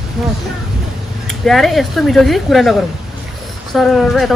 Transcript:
प्यारे यस्तो मिठो कि कुरा नगरौँ। सर।